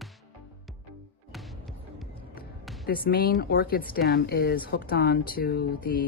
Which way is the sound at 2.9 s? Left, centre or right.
Left.